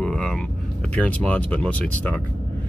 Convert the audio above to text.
appearance mods, but mostly it's stock.